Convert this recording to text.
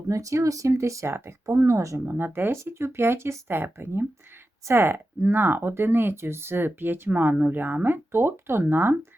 1,7 помножимо на 10 у п'ятій степені, це на одиницю з п'ятьма нулями, тобто на